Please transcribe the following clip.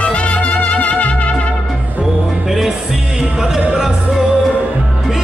Con Teresita del brazo.